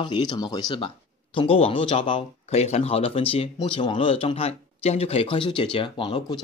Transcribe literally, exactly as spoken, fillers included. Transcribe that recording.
到底是怎么回事吧。通过网络抓包，可以很好的分析目前网络的状态，这样就可以快速解决网络故障。